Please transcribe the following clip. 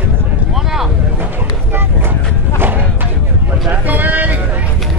One out. Go, Harry.